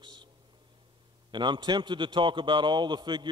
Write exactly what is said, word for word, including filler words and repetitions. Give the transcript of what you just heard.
And I'm tempted to talk about all the figures.